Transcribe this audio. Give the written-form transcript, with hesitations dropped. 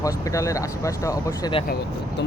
হসপিটালের আশেপাশটা অবশ্যই দেখাবো। তো।